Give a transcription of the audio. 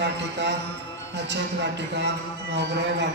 वाटिका, अचेत वाटिका, नवग्रह।